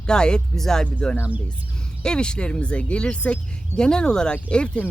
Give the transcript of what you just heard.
Gayet güzel bir dönemdeyiz. Ev işlerimize gelirsek genel olarak ev